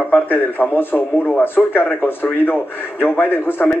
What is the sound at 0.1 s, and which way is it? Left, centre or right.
A man's voice, left.